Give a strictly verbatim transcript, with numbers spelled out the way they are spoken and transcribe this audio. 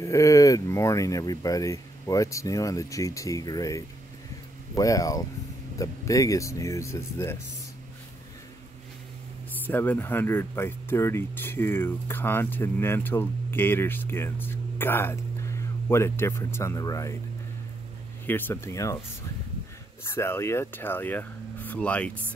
Good morning, everybody. What's new on the G T Grade? Well, the biggest news is this. seven hundred by thirty-two Continental Gatorskins. God, what a difference on the ride. Here's something else. Selle Italia Flight.